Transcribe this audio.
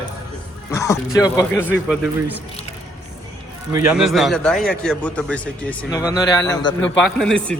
Чо, покажи, подивись. Ну я не знаю. Виглядає, як я будто би якесь Ну воно реально, ну пахне не сильно.